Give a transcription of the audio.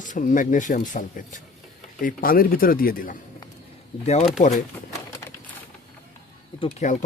Magnesium sulphate এই পানির ভিতরে দিয়ে দিলাম। দেওয়ার পরে একটু খেয়াল।